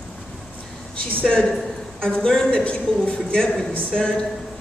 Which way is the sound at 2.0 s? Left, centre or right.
Centre.